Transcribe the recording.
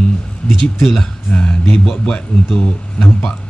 dicipta lah, dibuat-buat untuk nampak.